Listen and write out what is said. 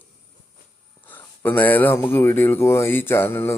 അപ്പം നേരെ നമുക്ക് വീഡിയോയിലേക്ക് പോകാം. ഈ ചാനൽ.